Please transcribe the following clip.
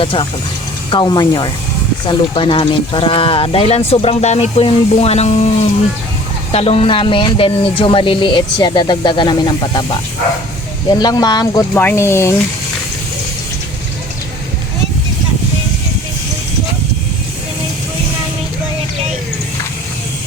At saka cow manure sa lupa namin para dahil sobrang dami po yung bunga ng talong namin, then medyo maliliit siya, dadagdagan namin ng pataba. Yan lang, ma'am. Good morning. Swimming pool namin, Kuya Kay.